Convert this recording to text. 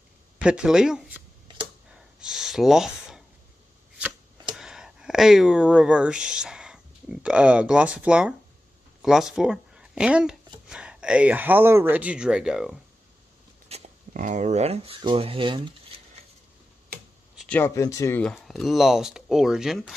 Petilil, Sloth, a reverse Gossifleur, and a Holo Regidrago. Alrighty, let's go ahead. Let's jump into Lost Origin.